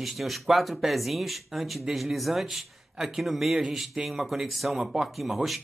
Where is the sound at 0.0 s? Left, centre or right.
Centre.